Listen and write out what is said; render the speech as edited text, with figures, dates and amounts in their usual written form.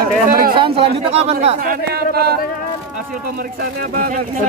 Pemeriksaan selanjutnya kapan, Kak? Hasil pemeriksaannya apa?